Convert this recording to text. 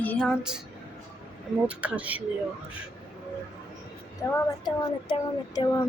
Jant mod karşılıyor. Devam et, devam et, devam et, devam.